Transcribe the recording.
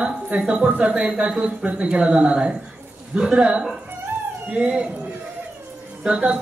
काही सपोर्ट करता येईल काय, तो प्रयत्न केला जाणार आहे. दुसरं की सतत.